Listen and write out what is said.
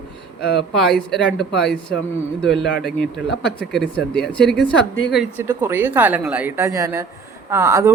രണ്ട് പായസം ഇതുമെല്ലാം അടങ്ങിയിട്ടുള്ള പച്ചക്കറി സദ്യ. ശരിക്കും സദ്യ കഴിച്ചിട്ട് കുറേ കാലങ്ങളായിട്ടാണ് ഞാൻ. അത്.